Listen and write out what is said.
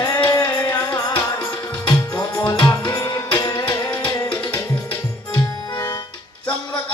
আমার কমলাখিতে। চন্দ্র।